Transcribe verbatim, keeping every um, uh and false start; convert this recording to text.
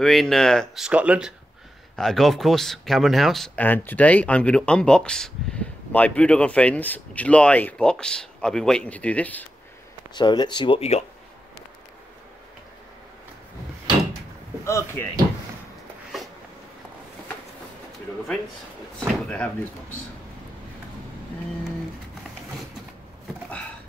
We're in uh, Scotland at a golf course, Cameron House, and today I'm going to unbox my BrewDog and Friends July box. I've been waiting to do this, so let's see what we got. Okay. BrewDog and Friends, let's see what they have in this box. And